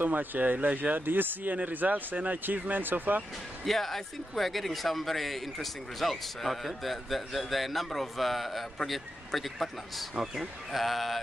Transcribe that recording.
So much, Elijah. Do you see any results, any achievements so far? Yeah, I think we are getting some very interesting results. The number of project partners.